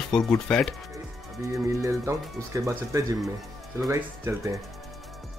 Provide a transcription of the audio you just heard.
For good fat. अभी ये मील ले लेता हूँ, उसके बाद चलते हैं जिम में। चलो गाइस चलते हैं।